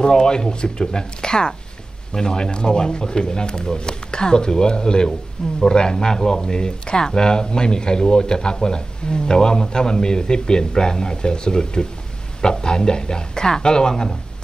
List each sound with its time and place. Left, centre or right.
0.0 s speech: left